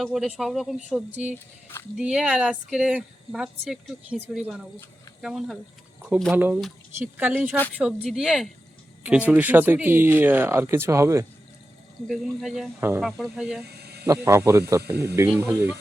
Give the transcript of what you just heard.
করে সব রকম সবজি দিয়ে, আর আজকে ভাবছি একটু খিচুড়ি বানাবো, কেমন হবে? খুব ভালো হবে। শীতকালীন সব সবজি দিয়ে। খিচুড়ির সাথে কি আর কিছু হবে? বেগুন ভাজা, হ্যাঁ। পাঁপড় ভাজা। না, পাঁপড়ের দরকার নেই, বেগুন ভাজাই।